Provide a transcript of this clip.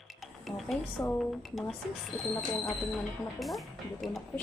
Okay, so mga sis, ito na po ang ating manok na pula. Luto na po.